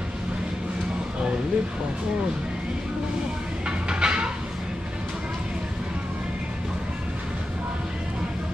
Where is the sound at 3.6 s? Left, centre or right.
Right.